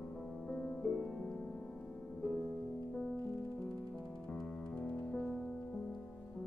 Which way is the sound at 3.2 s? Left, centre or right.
Left.